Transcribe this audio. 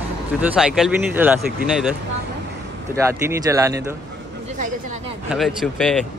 तू तो साइकिल भी नहीं चला सकती ना इधर, तुझे आती नहीं चलाने तो। मुझे साइकिल चलाने आती है। अबे चुप है।